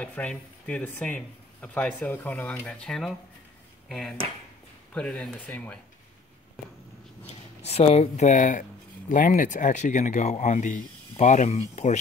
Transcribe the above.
Frame, do the same. Apply silicone along that channel and put it in the same way. So the laminate's actually going to go on the bottom portion.